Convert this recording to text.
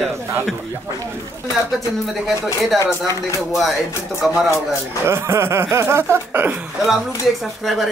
मैं आपका चैनल में देखा है तो ऐड आ रहा था, हम देखा हुआ एंट्री तो कमा रहा होगा। चलो, हम लोग भी एक सब्सक्राइबर।